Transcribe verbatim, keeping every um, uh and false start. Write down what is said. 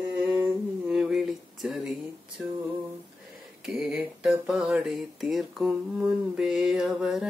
വിളിച്ചറിയിച്ചു. കേട്ട പാടെ തീർക്കും മുൻപേ അവർ.